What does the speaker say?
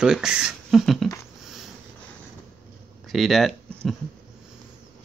Tricks. See that?